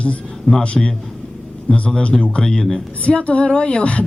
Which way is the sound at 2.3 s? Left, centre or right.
Centre.